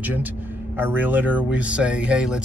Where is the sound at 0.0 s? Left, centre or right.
Centre.